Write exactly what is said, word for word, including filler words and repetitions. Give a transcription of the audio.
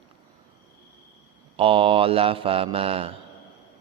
Qala fama.